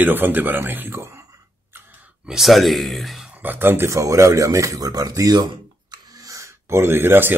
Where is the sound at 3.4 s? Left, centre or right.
Right.